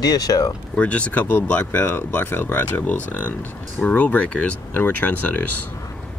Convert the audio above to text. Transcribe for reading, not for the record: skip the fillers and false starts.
Show. We're just a couple of Black Veil Brides rebels, and we're rule breakers, and we're trendsetters.